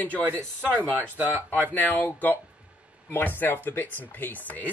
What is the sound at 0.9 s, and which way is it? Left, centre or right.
Speech, right.